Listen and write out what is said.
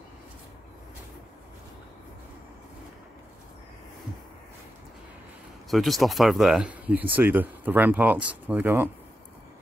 So just off over there, you can see the ramparts where they go up.